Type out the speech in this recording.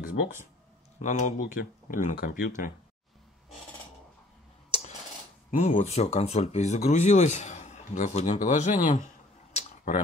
Xbox на ноутбуке или на компьютере. Ну вот, все, консоль перезагрузилась. Заходим в приложение.